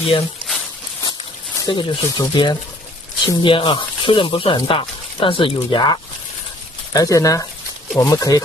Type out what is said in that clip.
鞭，这个就是竹鞭，青鞭啊，虽然不是很大，但是有芽，而且呢，我们可以。